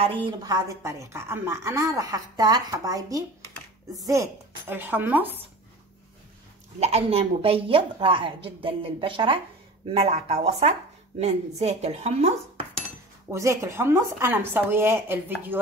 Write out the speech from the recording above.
بهذه الطريقة. أما أنا راح أختار حبايبي زيت الحمص لأنه مبيض رائع جدا للبشرة، ملعقة وسط من زيت الحمص. وزيت الحمص أنا مسوية الفيديو.